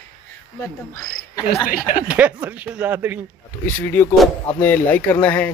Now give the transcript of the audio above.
तो इस वीडियो को आपने लाइक करना है।